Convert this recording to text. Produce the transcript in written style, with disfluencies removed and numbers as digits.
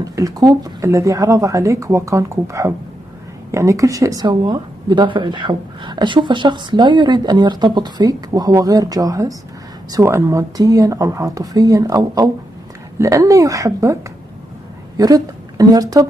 الكوب الذي عرض عليك هو كان كوب حب، يعني كل شيء سواه بدافع الحب. أشوفه شخص لا يريد أن يرتبط فيك وهو غير جاهز، سواء ماديا أو عاطفيا أو لأنه يحبك يريد أن يرتبط.